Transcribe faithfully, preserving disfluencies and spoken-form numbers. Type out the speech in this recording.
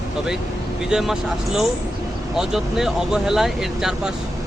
তবে বিজয় মাস আসলেও অযত্নে অবহেলায় এর চারপাশ।